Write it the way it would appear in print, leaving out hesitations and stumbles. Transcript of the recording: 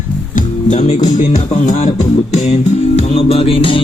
Dami kong pinapangarap abutin, mga bagay na.